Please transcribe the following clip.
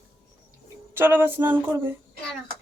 চলো এবার স্নান করবে।